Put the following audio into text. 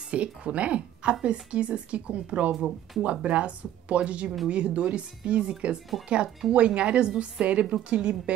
Seco, né? Há pesquisas que comprovam o abraço pode diminuir dores físicas porque atua em áreas do cérebro que liberam